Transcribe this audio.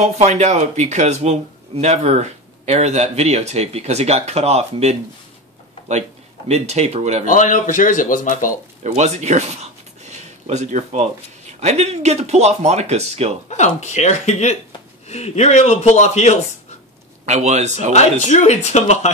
Won't find out because we'll never air that videotape because it got cut off mid-tape or whatever. All I know for sure is it wasn't my fault. It wasn't your fault. It wasn't your fault. I didn't get to pull off Monica's skill. I don't care. You're able to pull off heals. I was. I drew into mine.